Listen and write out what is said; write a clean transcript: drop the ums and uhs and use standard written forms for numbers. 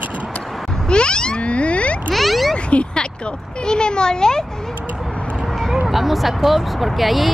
Y me molesta. Vamos a Kohl's porque ahí